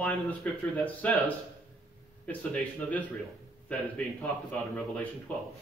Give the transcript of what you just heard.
Line in the scripture that says it's the nation of Israel that is being talked about in Revelation 12.